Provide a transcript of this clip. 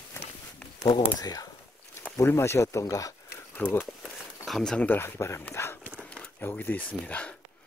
먹어보세요. 물맛이 어떤가, 그리고 감상들 하기 바랍니다. 여기도 있습니다.